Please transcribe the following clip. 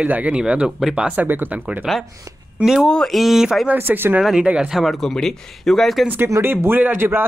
ಹೇಳಿದಾಗೆ ನೀವೇನಾದರೂ ಬರೀ ಪಾಸ್ ಆಗಬೇಕು ಅಂತ ಅಂದ್ಕೊಂಡಿದ್ರೆ ನೀವು ಈ 5 ಮಾರ್ಕ್ಸ್ ಸೆಕ್ಷನನ್ನು ನೀಟಾಗಿ ಅರ್ಥ ಮಾಡ್ಕೊಂಬಿಡಿ. You guys can skip. ನೋಡಿ, ಬೂಲಿಯನ್ ಆಲ್ಜಿಬ್ರಾ.